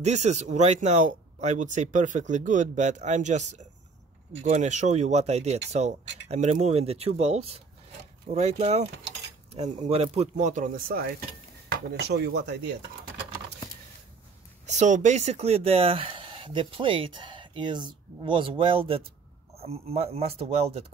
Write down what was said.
This is right now, I would say, perfectly good, but I'm just going to show you what I did. So I'm removing the two bolts right now, and I'm going to put motor on the side. I'm going to show you what I did. So basically the plate was welded, must have welded.